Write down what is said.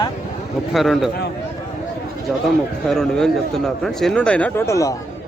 32 జత 32,000 చెప్తున్నారు ఫ్రెండ్స్. ఎన్ని ఉంటాయినా టోటల్?